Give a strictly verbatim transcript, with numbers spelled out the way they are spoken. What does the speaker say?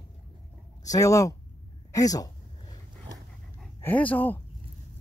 Say hello. Hazel. Hazel.